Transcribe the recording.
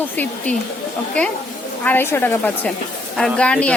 250, ওকে, 250 টাকা পাচ্ছেন। আর গার্নিয়ার।